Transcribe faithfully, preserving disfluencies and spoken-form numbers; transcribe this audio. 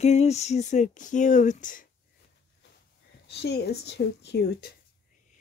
Goodness, she's so cute. She is too cute.